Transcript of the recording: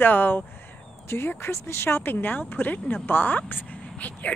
So do your Christmas shopping now, put it in a box, and you're